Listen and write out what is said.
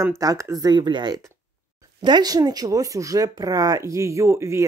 Так заявляет. Дальше началось уже про ее вес.